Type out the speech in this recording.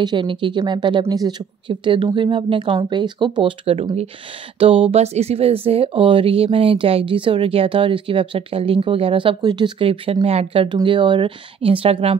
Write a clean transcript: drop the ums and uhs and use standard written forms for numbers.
Share नहीं की कि मैं पहले अपनी सिस्टर को गिफ्ट दे दूँ, फिर मैं अपने अकाउंट पे इसको पोस्ट करूँगी। तो बस इसी वजह से। और ये मैंने जैक जी से ऑर्डर किया था और इसकी वेबसाइट का लिंक वगैरह सब कुछ डिस्क्रिप्शन में ऐड कर दूँगी और इंस्टाग्राम।